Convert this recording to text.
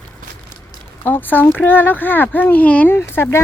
ออกสองเครือแล้วค่ะ เพิ่งเห็นสัปดาห์